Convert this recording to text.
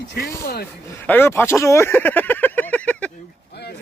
제일 많아 지금. 아, 이거 받쳐줘.